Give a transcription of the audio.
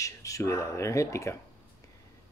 Su edad energética.